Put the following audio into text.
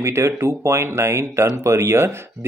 Emitted 2.9 ton per year.